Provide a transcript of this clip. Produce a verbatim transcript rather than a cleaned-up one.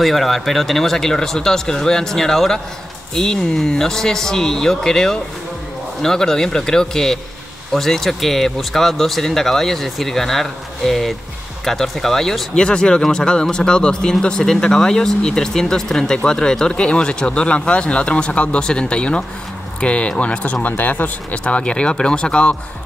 Podido grabar, pero tenemos aquí los resultados que os voy a enseñar ahora. Y no sé si yo creo, no me acuerdo bien, pero creo que os he dicho que buscaba doscientos setenta caballos, es decir, ganar eh, catorce caballos. Y eso ha sido lo que hemos sacado. Hemos sacado doscientos setenta caballos y trescientos treinta y cuatro de torque. Hemos hecho dos lanzadas, en la otra hemos sacado doscientos setenta y uno, que bueno, estos son pantallazos, estaba aquí arriba, pero hemos sacado